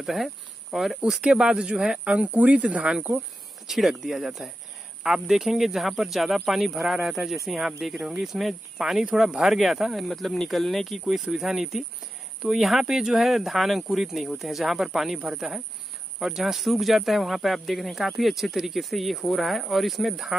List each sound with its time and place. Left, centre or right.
0.0 s speech: centre; by 3.1 s right
3.6 s speech: centre